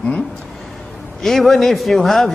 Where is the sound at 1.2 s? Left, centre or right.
Centre.